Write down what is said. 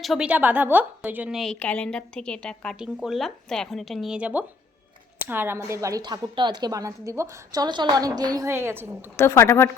ছবিটা বাঁধাবো, ওই জন্য এই ক্যালেন্ডার থেকে এটা কাটিং করলাম। তো এখন এটা নিয়ে যাব, আর আমাদের বাড়ির ঠাকুরটাও আজকে বানাতে দিব। চলো চলো, অনেক দেরি হয়ে গেছে কিন্তু। তো ফটাফট।